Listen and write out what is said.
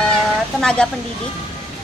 Tenaga pendidik.